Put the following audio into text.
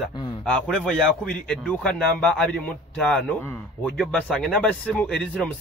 Ku level yakubiri, edduuka namba 25, wojja obbasanga. Enamba simu eri 0.